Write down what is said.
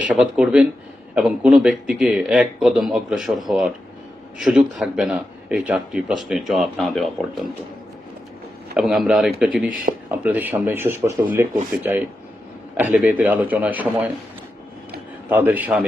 জিজ্ঞাসাবাদ করবেন এবং কোনো ব্যক্তিকে এক কদম অগ্রসর হওয়ার সুযোগ থাকবে না এই চারটি প্রশ্নের জবাব না দেওয়া পর্যন্ত। এবং আমরা আরেকটা জিনিস আপনাদের সামনে সুস্পষ্ট উল্লেখ করতে চাই, আহলে বেতের আলোচনার সময় তাদের শানে।